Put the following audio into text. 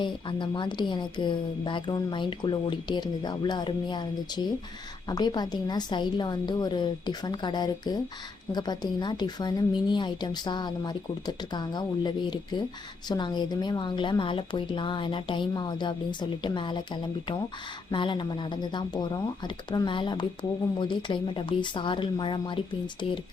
அந்த மாதிரி எனக்கு பேக்ரவுண்ட் மைண்டுக்குள்ளே ஓடிக்கிட்டே இருந்தது. அவ்வளோ அருமையாக இருந்துச்சு. அப்படியே பார்த்தீங்கன்னா சைடில் வந்து ஒரு டிஃபன் கடை இருக்குது. அங்கே பார்த்தீங்கன்னா டிஃபனு மினி ஐட்டம்ஸாக அந்த மாதிரி கொடுத்துட்ருக்காங்க, உள்ளவே இருக்குது. ஸோ நாங்கள் எதுவுமே வாங்கலை, மேலே போயிடலாம், ஏன்னா டைம் ஆகுது அப்படின்னு சொல்லிட்டு மேலே கிளம்பிட்டோம். மேலே நம்ம நடந்து தான் போகிறோம். அதுக்கப்புறம் மேலே அப்படியே போகும்போதே கிளைமேட் அப்படியே சாரல் மழை மாதிரி பேஞ்சிட்டே இருக்குது.